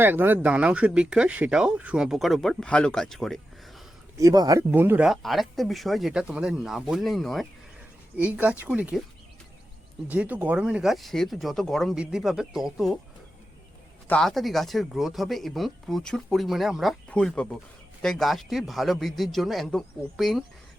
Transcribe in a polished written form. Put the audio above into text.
এক ধরনের দানা ওষুধ বিক্রি হয়, সেটাও শুঁয়োপোকার উপর ভালো কাজ করে। এবার বন্ধুরা আরেকটা বিষয় যেটা তোমাদের না বললেই নয়, এই গাছগুলিকে যেহেতু গরমের গাছ, সেহেতু যত গরম বৃদ্ধি পাবে তত তাড়াতাড়ি গাছের গ্রোথ হবে এবং প্রচুর পরিমাণে আমরা ফুল পাবো। তাই গাছটির ভালো বৃদ্ধির জন্য একদম ওপেন